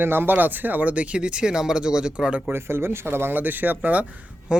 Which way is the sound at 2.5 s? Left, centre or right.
Right.